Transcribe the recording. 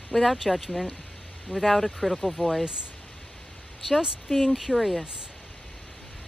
Without judgment, without a critical voice, just being curious.